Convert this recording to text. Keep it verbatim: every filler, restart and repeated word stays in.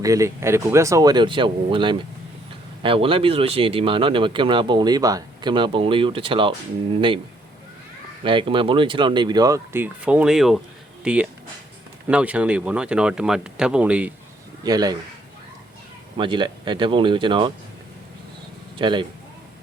လေးအဲဒီ Google software တွေကိုတစ်ချက်ဝင်ဝင်လိုက်မယ်အဲဝင်လိုက်ပြီဆိုလို့ရှိရင်ဒီမှာနော်ဒီမှာကင်မရာပုံလေးပါတယ်ကင်မရာပုံလေးကိုတစ်ချက်လောက်နှိပ်မယ်အဲကင်မရာပုံလေးတစ်ချက်လောက်နှိပ်ပြီးတော့ဒီဖုန်းလေးကိုဒီနောက်ခြမ်းလေးပေါ့နော်ကျွန်တော်ဒီမှာဓာတ်ပုံလေးရိုက်လိုက်မယ်မကြည့်လိုက်အဲဓာတ်ပုံလေးကိုကျွန်တော်ရိုက်လိုက်မယ်။